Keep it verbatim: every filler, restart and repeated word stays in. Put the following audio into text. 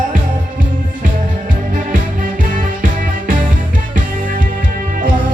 아픈 사랑.